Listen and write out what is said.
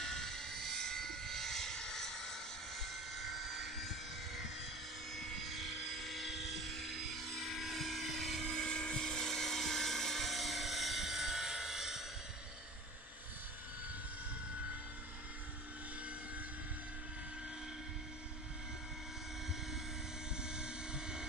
(no speech)